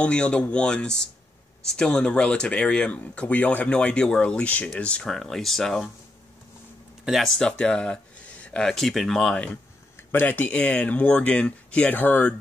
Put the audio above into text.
Only other ones still in the relative area, because we don't have no idea where Alicia is currently, so and that's stuff to keep in mind. But at the end, Morgan, he had heard